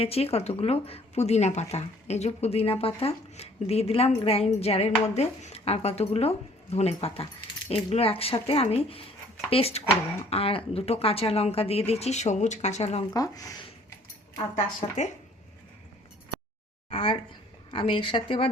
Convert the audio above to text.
নিয়েছি কতগুলো পুদিনা পাতা, এই যে পুদিনা পাতা দিয়ে দিলাম গ্রাইন্ড জারের মধ্যে, আর কতগুলো ধনে পাতা, এগুলো একসাথে আমি পেস্ট করব। আর দুটো কাঁচা লঙ্কা দিয়ে দিয়েছি, সবুজ কাঁচা লঙ্কা। আর তার সাথে আর আমি এর সাথে এবার।